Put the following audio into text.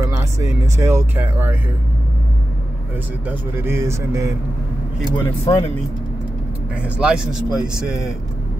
And I seen this Hellcat right here. That's what it is. And then he went in front of me, and his license plate said